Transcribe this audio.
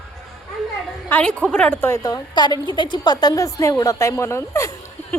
आणि खूप रडतोय तो, कारण की त्याची पतंगच नाही उडत आहे म्हणून.